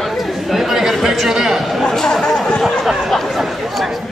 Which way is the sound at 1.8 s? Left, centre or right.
Centre.